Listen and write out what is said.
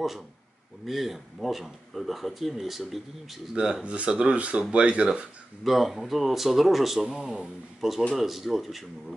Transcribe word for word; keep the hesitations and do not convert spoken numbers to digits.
Можем, умеем, можем, когда хотим, если объединимся, сделаем. Да, за содружество байкеров. Да, вот это вот содружество, оно позволяет сделать очень много.